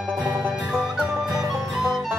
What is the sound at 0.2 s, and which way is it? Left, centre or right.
Music, right.